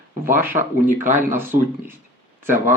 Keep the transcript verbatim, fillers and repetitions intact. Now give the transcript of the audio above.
Ваша унікальна сутність. Це